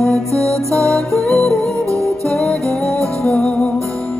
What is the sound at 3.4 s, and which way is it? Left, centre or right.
Music, left.